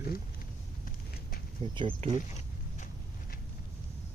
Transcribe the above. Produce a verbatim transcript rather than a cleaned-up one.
ఈ చెట్టు.